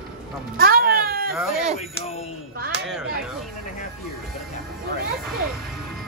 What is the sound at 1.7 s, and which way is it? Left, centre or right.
Speech, left.